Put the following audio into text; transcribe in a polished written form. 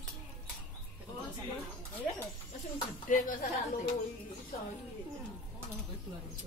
Wis gede kok sak loro iso iki.